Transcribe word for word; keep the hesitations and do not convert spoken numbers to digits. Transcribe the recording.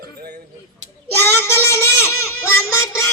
ಯಾವಕಲನೆ ಒಂಬತ್ತರ.